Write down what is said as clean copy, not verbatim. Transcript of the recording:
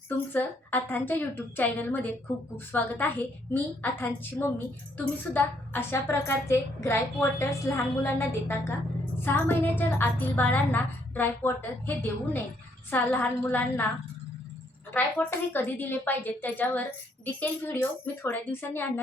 तुमचं अथानच्या यूट्यूब चॅनलमध्ये खूप खूप स्वागत आहे. मी अथानची मम्मी. तुम्हीसुद्धा अशा प्रकारचे ग्राईप वॉटर्स लहान मुलांना देता का? 6 महिन्याच्या आतील बाळांना ग्राईप वॉटर हे देऊ नये. लहान मुलांना ग्राईप वॉटर हे कधी दिले पाहिजे, त्याच्यावर डिटेल व्हिडिओ मी थोड्या दिवसांनी आणणार.